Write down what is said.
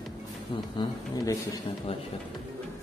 Угу. И лестничная площадка.